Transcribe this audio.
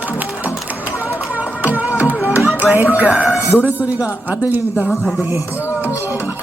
Brave girl. 노랫소리가 안 들립니다, 감독님.